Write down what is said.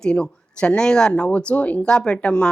తిను. చెన్నయ్య గారు నవ్వుతూ, ఇంకా పెట్టమ్మా.